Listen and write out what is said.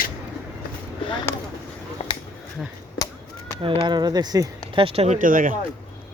আর ওরা দেখছি ঠাস ঠাস একটা জায়গা।